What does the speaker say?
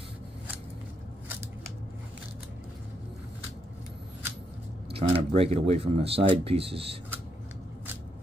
Trying to break it away from the side pieces.